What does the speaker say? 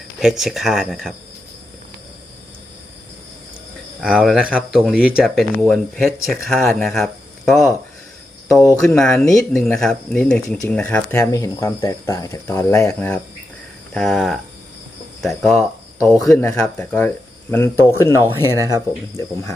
เพชฌฆาตนะครับ เอาแล้วนะครับ ตรงนี้จะเป็นมวลเพชฌฆาตนะครับ ก็ โตขึ้นมานิดหนึ่งนะครับ นิดหนึ่งจริง ๆ นะครับ แทบไม่เห็นความแตกต่างจากตอนแรกนะครับ แต่ก็โตขึ้นนะครับ แต่ก็มันโตขึ้นน้อยนะครับ ผมเดี๋ยวผมหา